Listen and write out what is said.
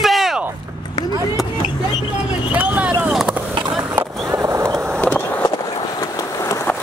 Fail! I didn't even dip it on the tail at all.